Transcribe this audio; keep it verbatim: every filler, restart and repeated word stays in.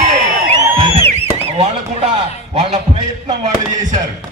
వాళ్ళు కూడా వాళ్ళ ప్రయత్నం వాళ్ళు చేశారు.